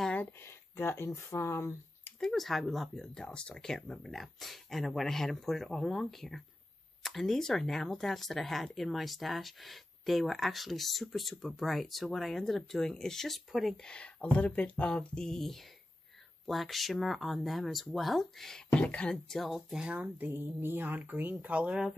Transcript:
Had gotten from, I think it was Hobby Lobby or the dollar store, I can't remember now. And I went ahead and put it all along here. And these are enamel dots that I had in my stash. They were actually super, super bright. So what I ended up doing is just putting a little bit of the black shimmer on them as well. And it kind of dulled down the neon green color of